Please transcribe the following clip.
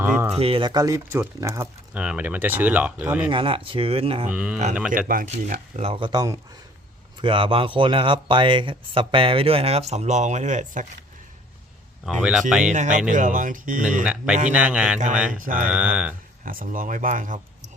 รีบเทแล้วก็รีบจุดนะครับ เดี๋ยวมันจะชื้นเหรอหรือ ถ้าไม่งั้นอ่ะชื้นนะฮะการ แล้วมันจะ เก็บบางทีเนี่ยเราก็ต้องเผื่อบางคนนะครับ ไป spare ไว้ด้วยนะครับสำรองไว้ด้วยสัก อ๋อเวลาไป หนึ่งชิ้นนะครับ ไปหนึ่ง เผื่อบางที หนึ่งนะไปที่หน้างานใช่ไหม ใช่ครับหาสำรองไว้บ้างครับ